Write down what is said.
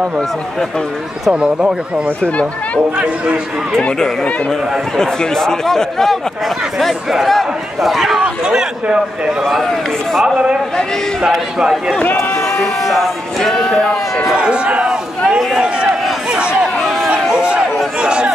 Alltså. Det tar några dagar för mig tydligen. Kommer dö nu, kommer jag frysa. Seit 2 jetzt Deutschland, die Schweden,